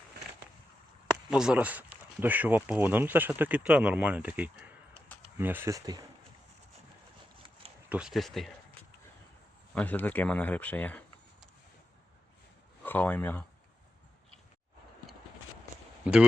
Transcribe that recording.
Бо зараз дощова погода. Ну це ще такий та нормальний такий м'ясистий. Товстистий. Ось такий в мене гриб ще є. Хаваємо його. Диви.